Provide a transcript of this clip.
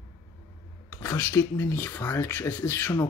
Versteht mich nicht falsch, es ist schon